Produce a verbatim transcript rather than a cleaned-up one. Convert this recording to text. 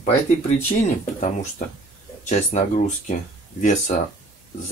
По этой причине, потому что часть нагрузки веса.